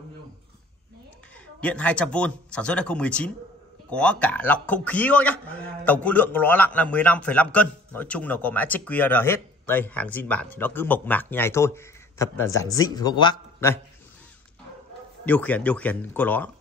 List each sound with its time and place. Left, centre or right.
1.6 s a man's voice: centre
15.2 s a man's voice: centre